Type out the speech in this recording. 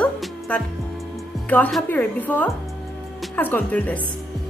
That got her period before has gone through this.